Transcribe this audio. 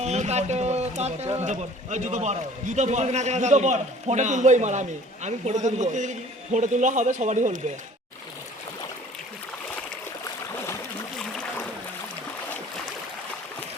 জুতো পর, জুতো পর, জুতো পর, ফটো তুলবো এবার। আমি ফটো তুলবো, ফটো তুললে হবে, সবারই হলবে।